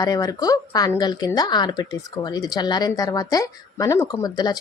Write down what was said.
ఆరే వరకు పానగల్ కింద ఆరబెట్టేసుకోవాలి. ఇది చల్లారిన తర్వాతే మనం ఒక ముద్దలా.